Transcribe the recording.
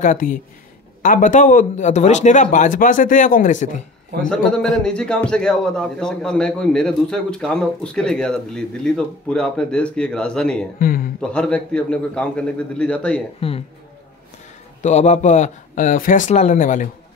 मुलाकात ही। आप बताओ, वो तो वरिष्ठ नेता भाजपा से थे या कांग्रेस से थे? सर मैं तो मेरे निजी काम से गया हुआ था। आपके साथ मैं कोई मेरे दूसरे कुछ काम है उसके लिए गया था दिल्ली। दिल्ली तो पूरे अपने देश की एक राजधानी है, तो हर व्यक्ति अपने कोई काम करने के लिए दिल्ली जाता ही है। तो अब आप फैसला लेने वाले हो?